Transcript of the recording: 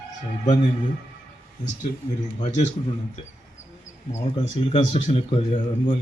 So ఇబ్బంది ఏం లేదు, జస్ట్ మీరు బాగా చేసుకుంటుండే అంతే. మామూలుగా సివిల్ కన్స్ట్రక్షన్ ఎక్కువ అనుభవం.